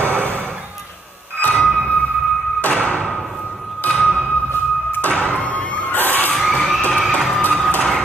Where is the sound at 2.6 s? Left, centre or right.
Left.